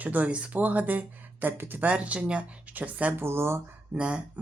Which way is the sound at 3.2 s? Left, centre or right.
Right.